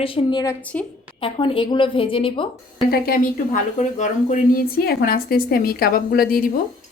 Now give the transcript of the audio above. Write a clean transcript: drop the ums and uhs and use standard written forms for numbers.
নিয়ে রাখছি। এখন এগুলো ভেজে নিব। তেলটাকে আমি একটু ভালো করে গরম করে নিয়েছি। এখন আস্তে আস্তে আমি কাবাবগুলো দিয়ে দিব।